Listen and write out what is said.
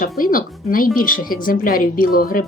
Шапинок, найбільших екземплярів білого гриба.